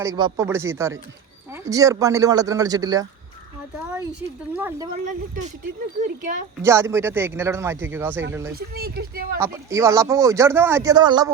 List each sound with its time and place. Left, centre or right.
0.0 s speech: centre
4.5 s speech: centre
5.0 s speech: right
6.6 s speech: centre
8.5 s speech: right
9.4 s speech: centre